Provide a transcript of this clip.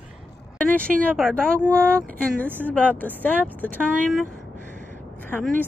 Finishing up our dog walk, and this is about the steps, the time, how many.